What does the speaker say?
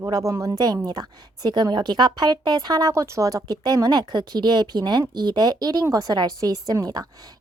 물어본 문제입니다. 지금 여기가 8대 4라고 주어졌기 때문에 그 길이의 비는 2대 1인 것을 알 수 있습니다.